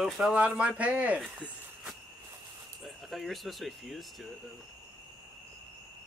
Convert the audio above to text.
Fell out of my pants. I thought you were supposed to be fused to it, though.